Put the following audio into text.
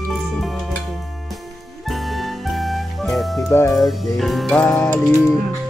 Happy birthday, Bali.